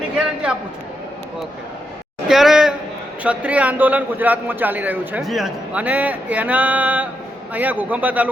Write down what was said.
Guarantee આપું છું. Okay. અત્યારે ક્ષત્રિય આંદોલન ગુજરાતમાં ચાલી રહ્યું છે. જી હાજી. અને એના અહીંયા ઘોઘંબા તાલુકા.